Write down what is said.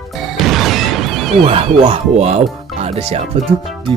Wah, wah, wow, ada siapa tuh di